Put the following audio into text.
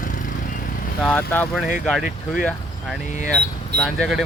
तर आता आपण हे गाडीत ठेवूया आणि लांजाकडे.